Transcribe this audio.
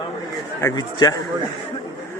Jak widzicie.